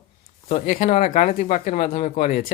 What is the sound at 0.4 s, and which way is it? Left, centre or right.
Speech, left.